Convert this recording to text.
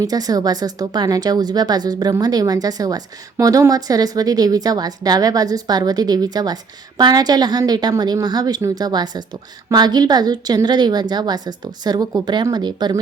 सहवास असतो. पानाच्या उजव्या बाजूस ब्रह्मदेवांचा सहवास, मधोमध सरस्वती देवीचा वास, डाव्या बाजूस पार्वती देवीचा वास, पानाच्या लहान देठामध्ये महाविष्णूचा वास असतो. मागील बाजूस चंद्रदेवांचा वास असतो. सर्व कोपऱ्यामध्ये.